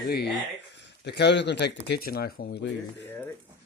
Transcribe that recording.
Leave. Dakota's gonna take the kitchen knife when we leave. The attic.